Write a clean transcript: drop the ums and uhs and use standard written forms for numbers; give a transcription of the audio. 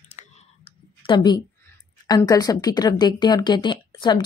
तभी अंकल सबकी तरफ देखते हैं और कहते हैं, सब।